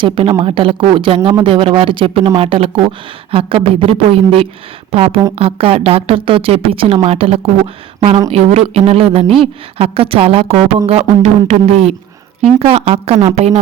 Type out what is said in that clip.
చెప్పిన మాటలకు, జంగమదేవర వారు చెప్పిన మాటలకు అక్క బెదిరిపోయింది. పాపం అక్క డాక్టర్తో చెప్పించిన మాటలకు మనం ఎవరు వినలేదని అక్క చాలా కోపంగా ఉండి ఉంటుంది. ఇంకా అక్క నా పైన